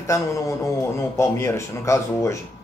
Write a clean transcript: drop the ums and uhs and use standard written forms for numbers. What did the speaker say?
Tá no Palmeiras, no caso hoje.